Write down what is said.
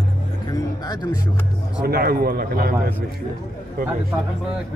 لكن بعدهم الشيوخ. نعم والله كلام الشيوخ. هذه طال عمرك.